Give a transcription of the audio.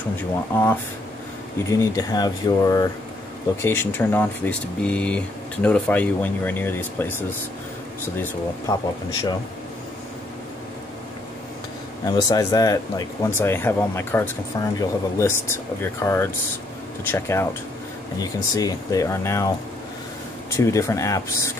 Ones you want off. You do need to have your location turned on for these to notify you when you are near these places, so these will pop up and show. And besides that, like once I have all my cards confirmed, you'll have a list of your cards to check out, and you can see they are now two different apps.